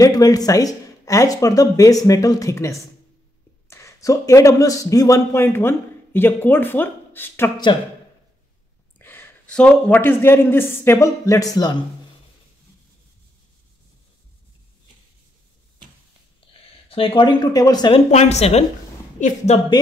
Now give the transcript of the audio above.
Fillet weld size as per the base metal thickness. So AWS D1.1 is a code for structure. So what is there in this table? Let's learn. So according to table 7.7, if the